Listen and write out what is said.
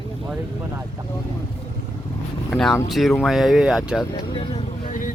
आणि आमची रूम आहे याच्यात.